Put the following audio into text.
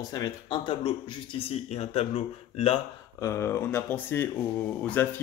Pensé à mettre un tableau juste ici et un tableau là. On a pensé aux affiches.